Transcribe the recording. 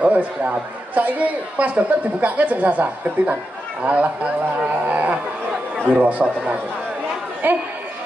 Oh, siap. Saiki pas dokter dibukake jeng Sasa, gentinan. Alah alah. Dirasa tenan. Eh.